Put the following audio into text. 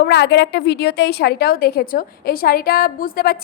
তোমরা আগের একটা ভিডিওতে এই শাড়িটাও দেখেছো। এই শাড়িটা বুঝতে পারছি।